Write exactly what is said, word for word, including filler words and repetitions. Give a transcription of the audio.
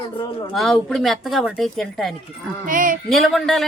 ఆ, ఇప్పుడు మెత్తగా ఉంటాయి తినటానికి. నిలవ ఉండాలి.